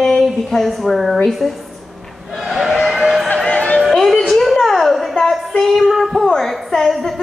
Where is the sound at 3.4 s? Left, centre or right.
Left.